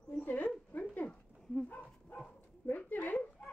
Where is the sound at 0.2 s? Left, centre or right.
Left.